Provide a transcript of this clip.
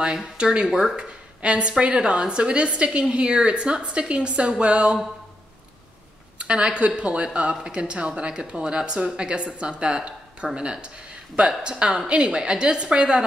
My dirty work and sprayed it on. So it is sticking here. It's not sticking so well. And I could pull it up. I can tell that I could pull it up. So I guess it's not that permanent. But anyway, I did spray that.